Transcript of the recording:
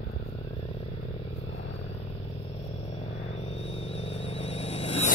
(no speech)